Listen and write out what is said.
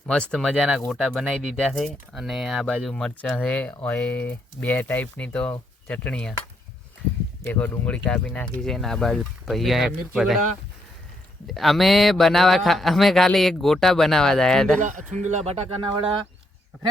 મસ્ત મજાના ગોટા બનાવી દીધા છે અને આ બાજુ મરચાં છે, ઓય બે ટાઈપની તો ચટણી છે. દેખો, ડુંગળી કાપી નાખી છે અને આ બાજુ ભૈયા એક બધા. અમે ખાલી એક ગોટા બનાવવા જ આવ્યા હતા. છુંદલા બટાકાના વડા.